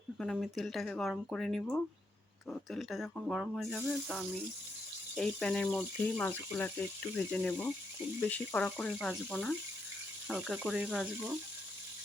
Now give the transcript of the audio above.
এখন আমি তেলটাকে গরম করে নিব। তো তেলটা যখন গরম হয়ে যাবে তো আমি এই প্যানের মধ্যেই মাছগুলাকে একটু ভেজে নেব। খুব বেশি কড়া করে ভাজবো না, হালকা করেই ভাজবো।